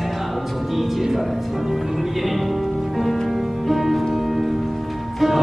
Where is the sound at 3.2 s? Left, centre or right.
Centre.